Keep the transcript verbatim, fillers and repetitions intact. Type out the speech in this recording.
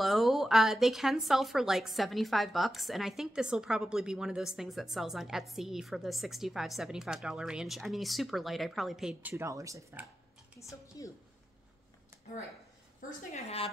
Uh, they can sell for like seventy-five bucks, and I think this will probably be one of those things that sells on Etsy for the sixty-five, seventy-five dollar range. I mean, he's super light. I probably paid two dollars if that. He's so cute. All right, first thing I have